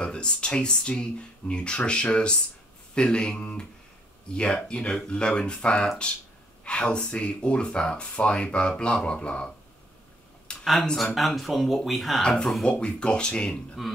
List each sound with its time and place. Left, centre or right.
0.0 s speech: centre
10.6 s speech: centre
12.2 s speech: centre
13.8 s speech: centre